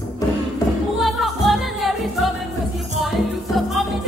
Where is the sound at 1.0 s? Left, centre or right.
Centre.